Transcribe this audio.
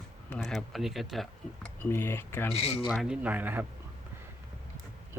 นะครับอันนี้ก็จะ มีการวุ่นวายนิดหน่อยนะครับ